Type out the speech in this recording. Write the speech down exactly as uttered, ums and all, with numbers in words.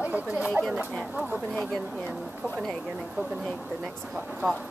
Copenhagen and Copenhagen in Copenhagen and Copenhagen, the next COP.